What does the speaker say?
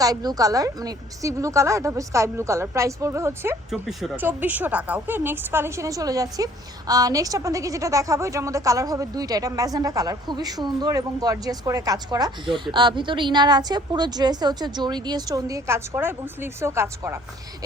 Sky blue colour, মানে C blue colour, এটা হবে sky blue colour. Price পড়বে হচ্ছে 2400 টাকা। 2400 টাকা। ওকে, নেক্সট কালেকশনে চলে যাচ্ছি। নেক্সট আপনাদেরকে যেটা দেখাবো, এটার মধ্যে কালার হবে দুইটা। এটা ম্যাজেন্ডা কালার, খুবই সুন্দর এবং গর্জিয়াস করে কাজ করা। জর্জেট। ভিতরে ইনার আছে, পুরো ড্রেসে হচ্ছে জরি দিয়ে স্টোন দিয়ে কাজ করা এবং স্লিভসেও কাজ করা।